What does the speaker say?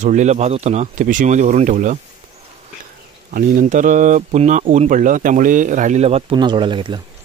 झोडलेलं भात होतं ना, ते पिशवीमध्ये भरून ठेवलं आणि नंतर पुन्हा ऊन पडलं, त्यामुळे राहिलेला भात पुन्हा झोडायला घेतलं.